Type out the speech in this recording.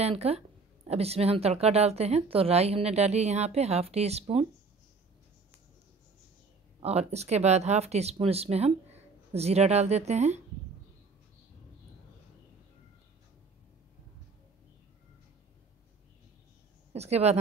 इनका। अब इसमें हम तड़का डालते हैं। तो राई हमने डाली यहाँ पे ½ टी स्पून और इसके बाद ½ टी स्पून इसमें हम ज़ीरा डाल देते हैं। इसके बाद।